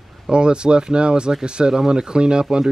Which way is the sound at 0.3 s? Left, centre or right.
Right.